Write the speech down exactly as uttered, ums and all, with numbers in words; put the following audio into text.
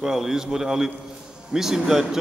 Osvajali izbore, ali mislim da je to